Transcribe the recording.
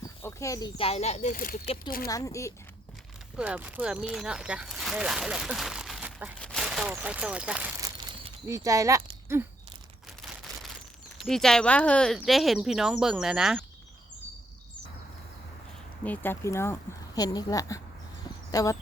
โอเค ดีใจแล้ว เดี๋ยวจะไปเก็บจุ่มนั้นอีก เผื่อมีเนาะจ้ะ ได้หลายแล้ว ไป ไปต่อ ไปต่อจ้ะ ดีใจละ ดีใจว่าเฮ้ย ได้เห็นพี่น้องเบิ่งนะนะ นี่จ้ะพี่น้อง เห็นอีกละ แต่ว่า